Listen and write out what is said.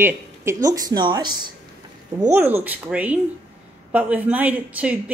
It looks nice. The water looks green, but we've made it too big.